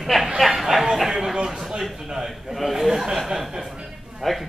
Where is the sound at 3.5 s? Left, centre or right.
Centre.